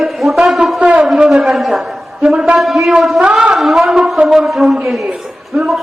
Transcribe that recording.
पोटात दुखतं विरोधकांच्या. ते म्हणतात, ही योजना निवडणूक समोर ठेवून केली आहे. मग.